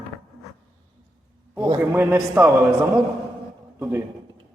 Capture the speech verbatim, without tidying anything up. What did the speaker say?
Поки ми не вставили замок туди,